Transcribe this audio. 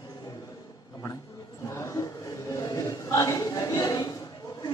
अपने।